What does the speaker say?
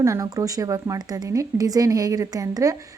ನಾನು crochet work ಮಾಡ್ತಾಯಿದ್ದೀನಿ. Design ಹೇಗಿರುತ್ತೆ ಅಂದರೆ.